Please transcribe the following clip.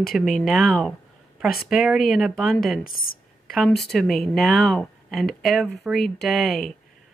To me now. Prosperity and abundance comes to me now and every day.